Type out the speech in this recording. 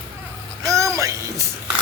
Ah, mais.